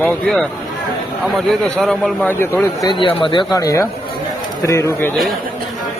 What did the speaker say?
ભાવ થયો. આમાં જોઈએ તો સારા માલમાં આજે થોડીક તેજી આમાં દેખાણી છે, 30 રૂપિયા જેવી.